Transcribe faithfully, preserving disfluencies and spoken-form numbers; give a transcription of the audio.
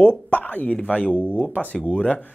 Opa! E ele vai, opa, segura.